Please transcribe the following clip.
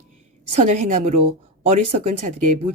선을 행함으로 어리석은 자들의